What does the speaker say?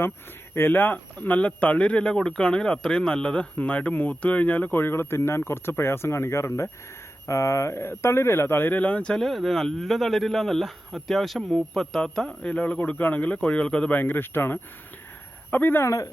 ഇല നല്ല തളിരില കൊടുക്കുകയാണെങ്കിൽ അത്രയും നല്ലത്. നന്നായിട്ട് മൂത്ത് കഴിഞ്ഞാൽ കോഴികൾ തിന്നാൻ കുറച്ച് പ്രയാസം കാണിക്കാറുണ്ട്. തളിരില എന്ന് വെച്ചാൽ ഇത് നല്ല തളിരില എന്നല്ല, അത്യാവശ്യം മൂപ്പെത്താത്ത ഇലകൾ കൊടുക്കുകയാണെങ്കിൽ കോഴികൾക്കത് ഭയങ്കര ഇഷ്ടമാണ്. അപ്പോൾ ഇതാണ്.